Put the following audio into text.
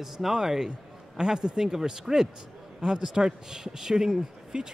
Now I have to think of a script. I have to start shooting feature.